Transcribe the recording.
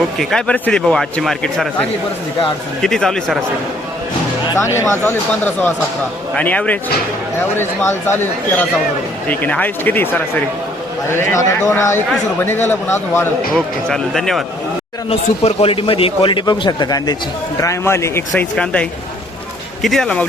Okay, काय परिस्थिती आहे भाऊ आजची मार्केट सरासरी? चांगली परिस्थिती, काय अडचण नाही. किती चालू आहे सरासरी? चांगले माल चालू आहे 15, 16, 17. आणि ॲव्हरेज? ॲव्हरेज माल चालू आहे 13-14 रुपये. ठीक आहे ना. हायेस्ट किती आहे सरासरी? Highest आता 221 रुपये निघालं, पण अजून वाढेल. ओके, चालेल, धन्यवाद. मित्रांनो, सुपर क्वालिटीमध्ये क्वालिटी बघू शकता कांद्याची. ड्राय माल आहे, एक साईज कांदा आहे. किती झाला माऊली?